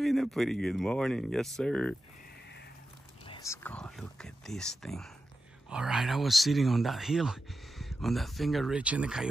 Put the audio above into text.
Been a pretty good morning, yes sir. Let's go look at this thing. All right, I was sitting on that hill, on that finger ridge, and the coyote.